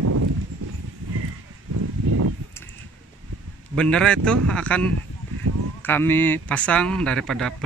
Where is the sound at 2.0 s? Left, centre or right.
Right.